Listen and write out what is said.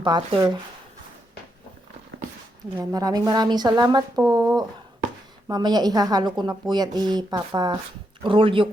Butter. Ayan, maraming maraming salamat po. Mamaya ihahalo ko na po yan, ipapa-rolyo.